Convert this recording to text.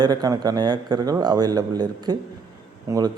ஆயிரக்கணக்கான ஏக்கர்கள் அவைலபிள் இருக்குது உங்களுக்கு.